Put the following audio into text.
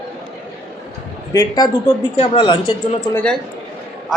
1:30 2টোর দিকে আমরা লাঞ্চের জন্য চলে যাই।